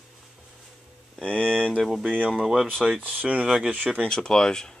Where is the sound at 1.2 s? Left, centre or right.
Left.